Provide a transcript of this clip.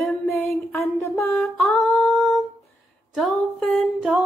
Swimming under my arm. Dolphin,